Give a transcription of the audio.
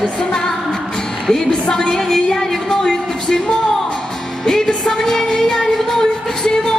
Весна, и без сомнения ревнует ко всему, и без сомнения ревнует ко всему.